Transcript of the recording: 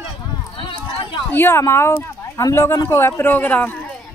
यो हमाओ हम लोगन को है प्रोग्राम।